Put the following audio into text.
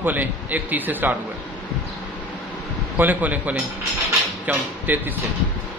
खोलें, 1:30 से स्टार्ट हुआ है। खोलें खोलें खोलें, 33 से।